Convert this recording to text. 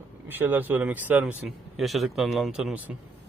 Bir şeyler söylemek ister misin? Yaşadıklarını anlatır mısın?